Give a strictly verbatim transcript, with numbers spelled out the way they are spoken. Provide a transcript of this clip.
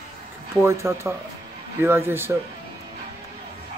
Good boy, Tata. You like this up?